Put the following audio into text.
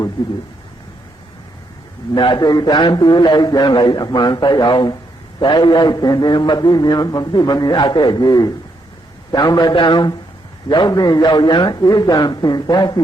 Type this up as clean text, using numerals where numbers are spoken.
ကြည့်တယ်။ နတိဋ္ဌံ တွေးလိုက်ကြံလိုက် အမှန်ဆိုင်အောင် တိုက်ရိုက်ထင်ထင် မသိမြင် မသိမမြင်အပ်ခဲ့ကြ။ တံပတံ ရောက်သင့်ရောက်ရန် ဧကံ ထင်ရှားရှိ။